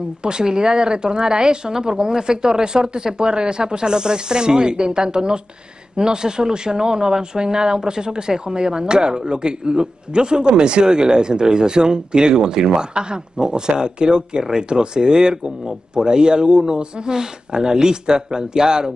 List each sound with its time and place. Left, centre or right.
0.2 s speech: right